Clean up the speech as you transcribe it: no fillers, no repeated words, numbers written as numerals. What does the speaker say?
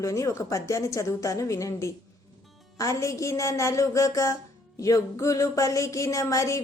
లోని ఒక పద్యాన్ని చదువుతాను, వినండి. అలిగిన నలుగక యొగ్గులు పలికిన మరి.